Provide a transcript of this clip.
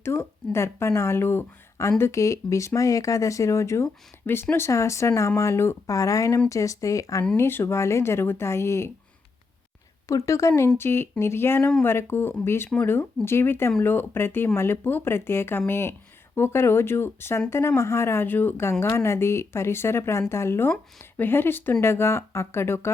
దర్పణాలు. అందుకే భీష్మ ఏకాదశి రోజు విష్ణు సహస్రనామాలు పారాయణం చేస్తే అన్ని శుభాలే జరుగుతాయి. పుట్టుక నుంచి నిర్యాణం వరకు భీష్ముడు జీవితంలో ప్రతి మలుపు ప్రత్యేకమే. ఒకరోజు శంతను మహారాజు గంగానది పరిసర ప్రాంతాల్లో విహరిస్తుండగా అక్కడొక